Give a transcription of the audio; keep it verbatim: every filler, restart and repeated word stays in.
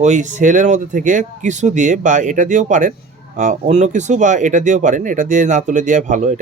ওই সেলের মধ্যে থেকে কিছু দিয়ে বা এটা দিয়েও পারেন, অন্য কিছু বা এটা দিয়েও পারেন, এটা দিয়ে না তুলে দেওয়া ভালো। এটা।